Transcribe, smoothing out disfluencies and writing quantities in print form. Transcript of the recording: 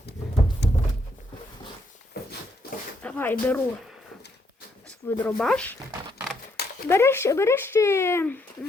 Давай, беру свій дробаш. Бери ще.